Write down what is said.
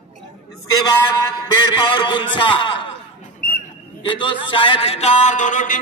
इसके बाद बेड़पा और गुंसा, ये तो शायद स्टार दोनों टीम।